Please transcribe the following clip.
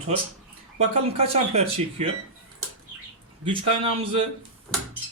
Motor. Bakalım kaç amper çekiyor. Güç kaynağımızı